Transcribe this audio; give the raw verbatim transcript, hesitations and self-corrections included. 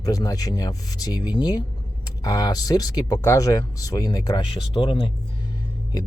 Призначення в цій війні, а Сирський покаже свої найкращі сторони. І